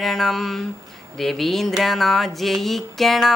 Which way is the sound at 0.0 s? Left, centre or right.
Centre.